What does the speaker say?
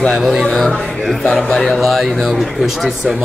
Level. We thought about it a lot, we pushed it so much.